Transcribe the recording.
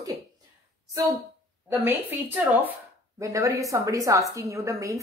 Okay, so the main feature of, whenever somebody is asking you the main